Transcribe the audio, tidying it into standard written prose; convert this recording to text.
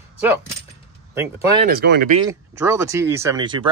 So I think the plan is going to be drill the TE72